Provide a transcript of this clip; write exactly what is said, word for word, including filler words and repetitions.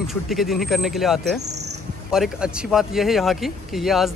छुट्टी के दिन ही करने के लिए आते हैं। और एक अच्छी बात यह है यहाँ की कि ये आज।